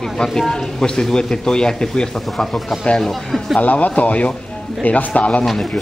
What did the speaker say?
Infatti queste due tettoiette qui è stato fatto il cappello al lavatoio e la stalla non è più